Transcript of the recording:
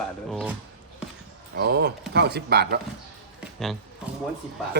โอ้ โอ้เท่า10 บาทเนาะ ยัง ทองม้วน10 บาท.